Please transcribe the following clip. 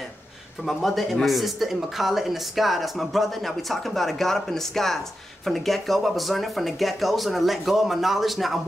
From my mother and my sister and my collar in the sky. That's my brother, now we talking about a God up in the skies. From the get-go, I was learning from the geckos, and I let go of my knowledge. Now I'm